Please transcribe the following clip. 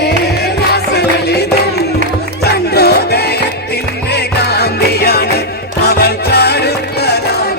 രാസലളിതം ചന്ദ്രോദയത്തിന്റെ കാന്തിയാണ് അവൾ ചാരുത്ത.